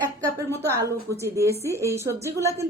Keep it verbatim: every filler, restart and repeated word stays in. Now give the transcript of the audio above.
এক কাপের মতো আলু কুচি দিয়েছি। এই সবজিগুলো কিন্তু।